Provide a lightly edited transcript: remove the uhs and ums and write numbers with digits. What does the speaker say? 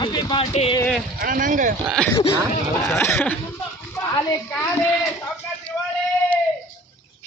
Party. ಅಣ್ಣ, ನಂಗೆ.